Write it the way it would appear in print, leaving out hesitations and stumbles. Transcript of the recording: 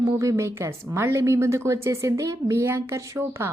Movie makers మళ్ళీ మీ ముందుకు వచ్చేసింది మీ యాంకర్ శోభ.